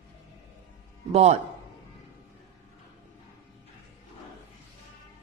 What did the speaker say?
Ball.